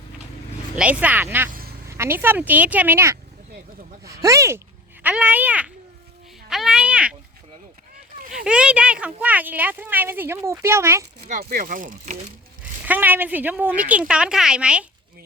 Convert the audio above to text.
ไรสารนะอันนี้ส้มจี๊ดใช่ไหมเนี่ย เฮ้ย อะไรอ่ะ อะไรอ่ะ เฮ้ย ได้ของกวากอีกแล้วข้างในเป็นสีชมพูเปรี้ยวไหม ก็เปรี้ยวครับผม ข้างในเป็นสีชมพูมีกิ่งตอนขายไหม